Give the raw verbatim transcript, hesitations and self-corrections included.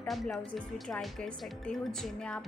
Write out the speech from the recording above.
आप ब्लाउजेस भी ट्राई कर सकते हो जिन्हें आप।